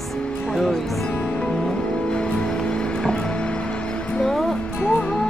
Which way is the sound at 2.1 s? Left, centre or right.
Left.